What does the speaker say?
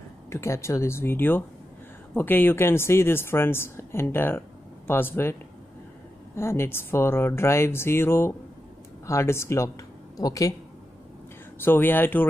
To capture this video. Okay, you can see this, friends, enter password, and it's for drive 0 hard disk locked. Okay, so we have to